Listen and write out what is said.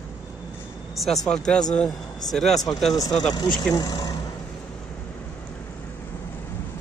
Se asfaltează, se reasfaltează strada Pușkin.